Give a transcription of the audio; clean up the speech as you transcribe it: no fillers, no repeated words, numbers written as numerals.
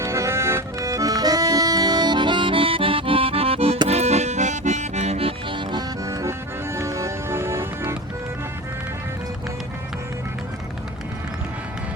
(no speech)